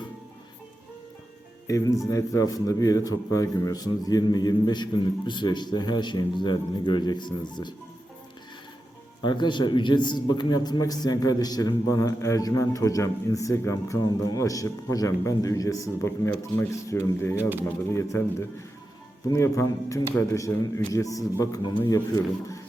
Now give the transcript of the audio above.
Evinizin etrafında bir yere toprağa gömüyorsunuz. 20-25 günlük bir süreçte her şeyin düzeldiğini göreceksinizdir. Arkadaşlar, ücretsiz bakım yaptırmak isteyen kardeşlerim bana Ercüment Hocam Instagram kanalından ulaşıp "Hocam, ben de ücretsiz bakım yaptırmak istiyorum." diye yazmaları yeterlidir. Bunu yapan tüm kardeşlerimin ücretsiz bakımını yapıyorum.